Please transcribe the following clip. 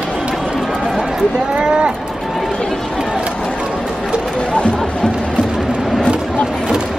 痛え。